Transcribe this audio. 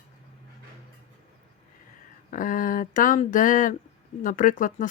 Там, де, наприклад, на